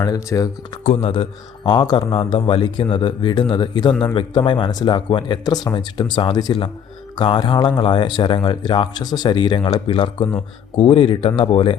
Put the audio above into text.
ചേർക്കുന്നത്, ആ കർണാന്തം വലിക്കുന്നത്, വിടുന്നത്, ഇതൊന്നും വ്യക്തമായി മനസ്സിലാക്കുവാൻ എത്ര ശ്രമിച്ചിട്ടും സാധിച്ചില്ല. കാരാളങ്ങളായ ശരങ്ങൾ രാക്ഷസ ശരീരങ്ങളെ പിളർക്കുന്നു. കൂരിരുട്ടെന്ന പോലെ.